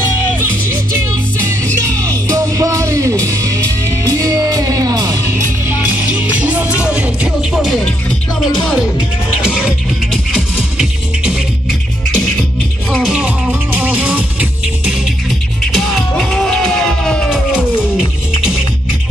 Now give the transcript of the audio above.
Są pary! Yeah! I odpowiedź, i odpowiedź! Dawaj pary! Aha, aha, aha.